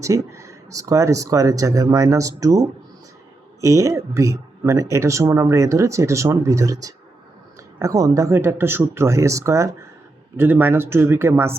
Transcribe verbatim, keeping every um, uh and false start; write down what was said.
Square স্কোয়ারের জায়গায় minus two A B, মানে এটা সমান আমরা এ ধরেছি, এটা সমান বি ধরেছি। এখন দেখো, এটা একটা সূত্র হয়, স্কোয়ার যদি মাইনাস টু এ বিকে মাঝ।